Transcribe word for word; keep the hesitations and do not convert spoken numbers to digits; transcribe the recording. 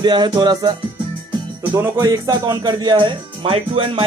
दिया है थोड़ा सा, तो दोनों को एक साथ ऑन कर दिया है, mic to and mic.